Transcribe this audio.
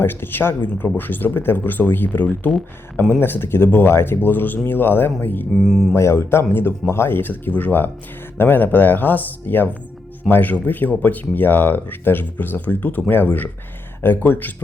Бачите, Чак, він пробує щось зробити, я використовую гіперульту, а мене все-таки добивають, як було зрозуміло, але моя ульта мені допомагає, я все-таки виживаю. На мене нападає Гас, я майже вбив його, потім я теж використав ульту, тому я вижив. Кольт щось.